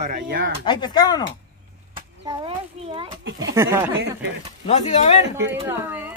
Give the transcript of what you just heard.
Para allá. ¿Hay pescado o no? ¿Sabes si hay? ¿No has ido a ver? No he ido a ver.